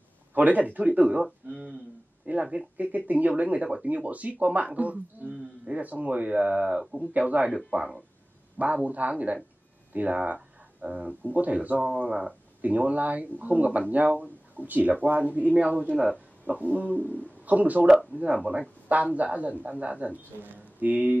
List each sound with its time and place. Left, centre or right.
0.3 s a man's voice: right
1.5 s speech: right
2.3 s speech: right
6.8 s speech: centre
7.2 s speech: right
12.6 s speech: right